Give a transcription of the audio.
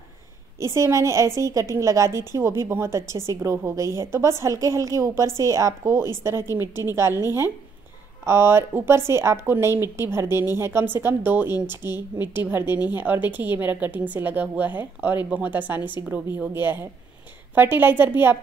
इसे मैंने ऐसे ही कटिंग लगा दी थी, वो भी बहुत अच्छे से ग्रो हो गई है। तो बस हल्के हल्के ऊपर से आपको इस तरह की मिट्टी निकालनी है और ऊपर से आपको नई मिट्टी भर देनी है, कम से कम 2 इंच की मिट्टी भर देनी है। और देखिए ये मेरा कटिंग से लगा हुआ है और ये बहुत आसानी से ग्रो भी हो गया है। फर्टिलाइज़र भी आप।